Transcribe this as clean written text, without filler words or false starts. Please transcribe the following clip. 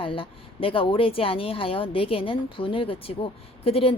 말라. 내가 오래지 아니하여 네게는 분을 그치고 그들은.